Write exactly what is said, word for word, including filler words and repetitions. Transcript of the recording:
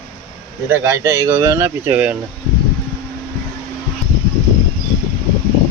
যেটা গাড়িটা এগোবেও না পিছবেও না।